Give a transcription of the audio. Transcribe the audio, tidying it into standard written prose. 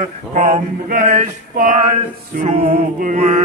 Komm recht bald zurück.